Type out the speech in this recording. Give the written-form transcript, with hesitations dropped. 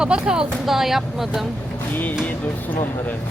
Kabak aldım, daha yapmadım. İyi iyi, dursun onları.